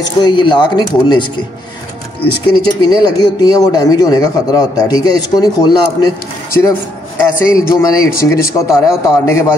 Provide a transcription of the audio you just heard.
इसको ये लाक नहीं खोलने, इसके नीचे पिनें लगी होती हैं, वो डैमेज होने का ख़तरा होता है, ठीक है। इसको नहीं खोलना आपने, सिर्फ ऐसे ही जो मैंने हीट सिंकर इसका उतारा है, उतारने के बाद।